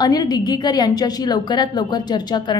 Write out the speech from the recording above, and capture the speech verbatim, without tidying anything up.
अनिल डिग्गीकर यांच्याशी लवकरात लवकर चर्चा करण्यात.